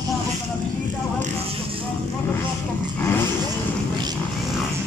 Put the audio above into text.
Sa among mga bisita, welcome to Motocross Competition.